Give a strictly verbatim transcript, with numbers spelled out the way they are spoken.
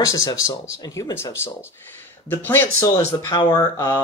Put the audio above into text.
Horses have souls, and humans have souls. The plant soul has the power of